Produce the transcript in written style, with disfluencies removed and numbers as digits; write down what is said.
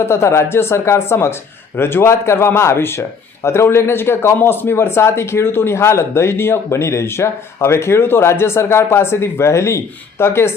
તથા રાજ્ય સરકાર સમક્ષ રજૂઆત કરવામાં આવી છે. અત્રે ઉલ્લેખનીય છે કે કમોસમી વરસાદથી ખેડૂતોની હાલત દયનીય બની રહી છે. હવે ખેડૂતો રાજ્ય સરકાર પાસેથી વહેલી તકે.